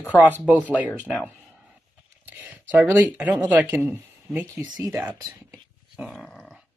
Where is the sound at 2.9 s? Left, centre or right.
Right.